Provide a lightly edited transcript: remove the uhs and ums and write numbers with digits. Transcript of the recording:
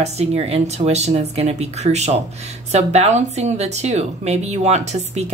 Trusting your intuition is going to be crucial. So balancing the two. Maybe you want to speak